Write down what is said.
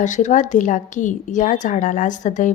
आशीर्वाद दिला की या झाडाला सदैव.